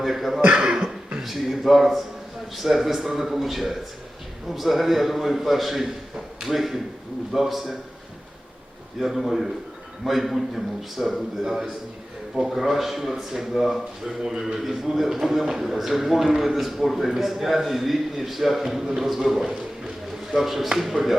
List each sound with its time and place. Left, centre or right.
0.0 s a man's voice: centre
0.4 s speech: right
1.2 s a man's voice: centre
9.0 s a man's voice: centre